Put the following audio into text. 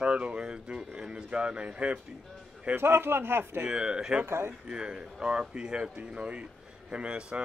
Turtle and his dude and this guy named Hefty. Hefty. Turtle and Hefty. Yeah, Hefty. Okay. Yeah, R.P. Hefty. You know, him and his son.